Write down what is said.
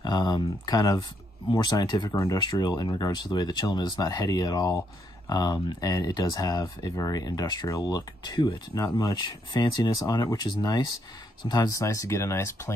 Kind of more scientific or industrial in regards to the way the Chillum is. It's not heady at all. And it does have a very industrial look to it. Not much fanciness on it, which is nice. Sometimes it's nice to get a nice plain